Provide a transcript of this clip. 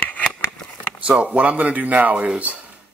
So what I'm going to do now is